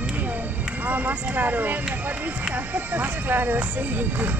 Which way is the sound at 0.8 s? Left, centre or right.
Right.